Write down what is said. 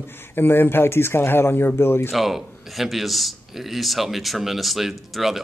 and the impact he's kind of had on your abilities. Oh, Hempy he's helped me tremendously throughout